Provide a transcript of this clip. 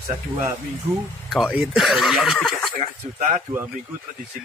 Bisa 2 minggu Kok itu? Belian 3,5 juta 2 minggu terus di sini.